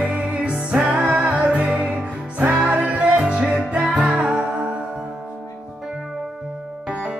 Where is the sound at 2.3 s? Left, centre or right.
Right.